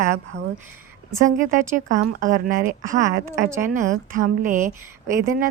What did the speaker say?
भाव संगीताचे काम करणारे हात अचानक थांबले. वेदना.